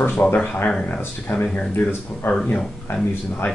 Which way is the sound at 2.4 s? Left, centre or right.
Left.